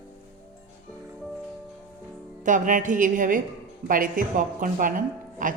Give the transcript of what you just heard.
তো আপনারা ঠিক এইভাবে বাড়িতে পপকর্ন বানান আর।